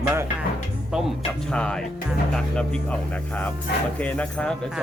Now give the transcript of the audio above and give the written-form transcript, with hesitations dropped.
มาก ต้มจับฉ่ายกับน้ำพริกอ่องนะครับ โอเคนะครับเดี๋ยวเจอ